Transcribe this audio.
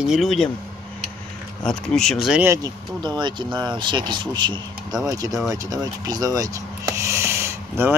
Не людям. Отключим зарядник. Ну, давайте на всякий случай. Давайте, давайте, давайте, пиздавайте. Давайте.